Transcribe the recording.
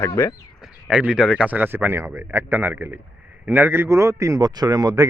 থাকবে, 1 লিটারের কাছাকাছি পানি হবে একটা নারকেলেই। এই নারকেলগুলো 3 বছরের মধ্যে।